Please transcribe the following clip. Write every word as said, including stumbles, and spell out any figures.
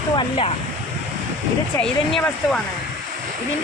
അല്ല, ഇത് ചൈതന്യ വസ്തുവാണ്. ഇതിന്റെ.